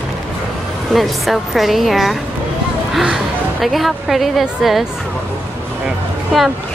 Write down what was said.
And it's so pretty here. Look at how pretty this is. Yeah.